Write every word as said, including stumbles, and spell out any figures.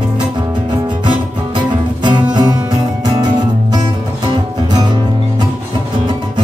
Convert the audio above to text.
(no speech)